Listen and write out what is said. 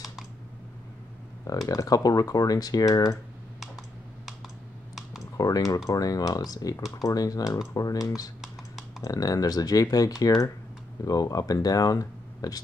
We got a couple recordings here. Recording, recording, well, it's 8 recordings, 9 recordings. And then there's a JPEG here. You go up and down. I just